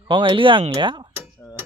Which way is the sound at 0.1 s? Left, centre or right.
Right.